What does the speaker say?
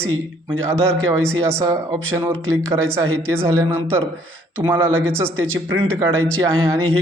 म्हणजे आधार KYC असा ऑप्शनवर क्लिक करायचं आहे. ते झाल्यानंतर तुम्हाला लगेचच त्याची प्रिंट काढायची आहे आणि हे.